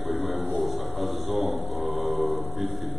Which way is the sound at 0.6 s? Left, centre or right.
Centre.